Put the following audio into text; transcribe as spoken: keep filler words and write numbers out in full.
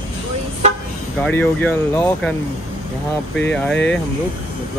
गाड़ी हो गया लॉक एंड यहाँ पे आए हम लोग, मतलब।